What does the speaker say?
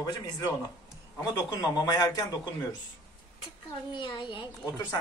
Babacım izle onu. Ama dokunma. Mama yerken dokunmuyoruz. Tıkamıyor. Otur sen.